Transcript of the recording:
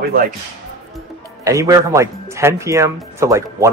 Like anywhere from like 10 p.m. to like 1